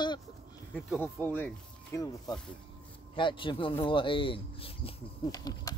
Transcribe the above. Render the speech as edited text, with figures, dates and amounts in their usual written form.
Go on, fall in. Kill all the fuckers. Catch them on the way in.